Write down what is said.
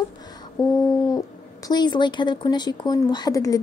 و please like هذا الكناش يكون محدد.